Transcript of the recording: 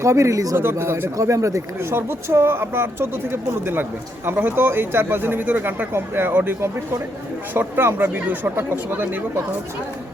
কবে রিলিজ হবে বা এটা কবে আমরা দেখব? সর্বোচ্চ আপনার 14 থেকে 15 দিন লাগবে। আমরা হয়তো এই 4-5 দিনের ভিতরে গানটা অডিও কমপ্লিট করে শর্টটা আমরা ভিডিও শর্টটা কক্সবাজার নিব, কথা হচ্ছে।